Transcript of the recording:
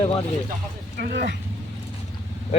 বাঁধবে।